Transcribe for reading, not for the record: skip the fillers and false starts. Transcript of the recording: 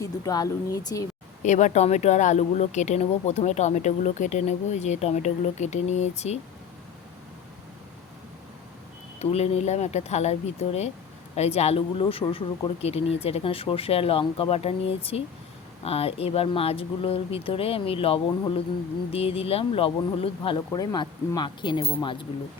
দুটো আলু নিয়েছি। এবার টমেটো আর আলুগুলো কেটে নেবো। প্রথমে টমেটোগুলো কেটে নেবো। এই যে টমেটোগুলো কেটে নিয়েছি, তুলে নিলাম একটা থালার ভিতরে। আর এই যে আলুগুলোও সরু সরু করে কেটে নিয়েছি। আর এখানে সর্ষে আর লঙ্কা বাটা নিয়েছি। আর এবার মাছগুলোর ভিতরে আমি লবণ হলুদ দিয়ে দিলাম। লবণ হলুদ ভালো করে মাখিয়ে নেব মাছগুলো।